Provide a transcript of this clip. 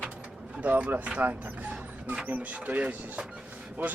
Dobra, stań tak. Nikt nie musi to jeździć.